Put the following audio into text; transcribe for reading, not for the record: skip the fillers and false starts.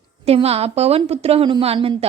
तेव्हा पवनपुत्र हनुमान म्हणतात.